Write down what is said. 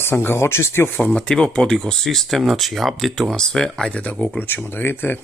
Sam ga očistio, formatirao, podigao sistem, znači updateovan sve, ajde da ga uključimo da vidite.